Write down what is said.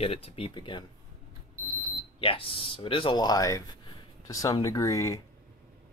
Get it to beep again. Yes, so it is alive to some degree.